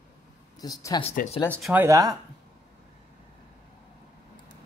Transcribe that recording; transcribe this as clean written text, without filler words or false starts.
Just test it. So let's try that.